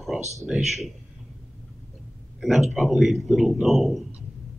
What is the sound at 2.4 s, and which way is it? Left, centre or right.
Speech, centre.